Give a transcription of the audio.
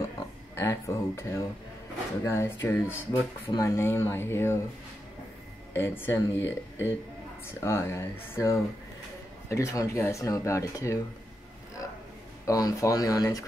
At the hotel. So guys, just look for my name right here and send me it. Alright guys, so I just want you guys to know about it too. Follow me on Instagram.